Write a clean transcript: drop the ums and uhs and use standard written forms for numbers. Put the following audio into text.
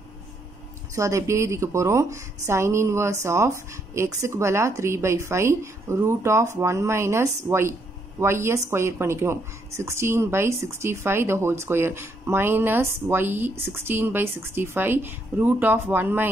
So அதை எப்படி எழுதிக்க போகிறோம்? Sine inverse of எக்ஸுக்கு பதிலாக 3 by 5 root of 1 minus y, ஒய்யை square பண்ணிக்கிறோம், 16 by 65 the whole square minus y 16 by 65 root of 1.